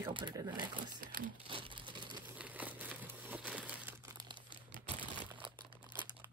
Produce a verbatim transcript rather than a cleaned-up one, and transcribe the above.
I'll put it in the necklace soon.